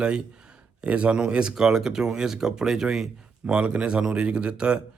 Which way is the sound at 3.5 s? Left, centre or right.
Right.